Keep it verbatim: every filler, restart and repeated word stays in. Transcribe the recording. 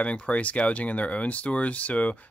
Having price gouging in their own stores, so.